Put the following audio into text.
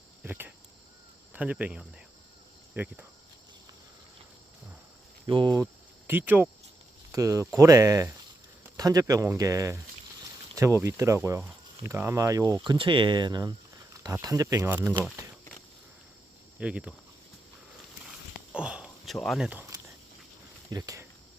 이렇게 탄저병이 왔네요. 여기도. 요 뒤쪽 그 골에 탄저병 온 게 제법 있더라고요. 그러니까 아마 요 근처에는 다 탄저병이 왔는 것 같아요. 여기도, 저 안에도 이렇게.